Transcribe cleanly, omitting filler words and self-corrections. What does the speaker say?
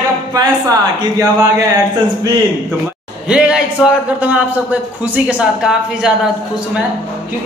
पैसा, क्योंकि अब आ गया एडसेंस पिन। तो हे गाइस, स्वागत करता हूँ आप सबको एक खुशी के साथ। काफी ज्यादा खुश हूँ मैं, क्योंकि।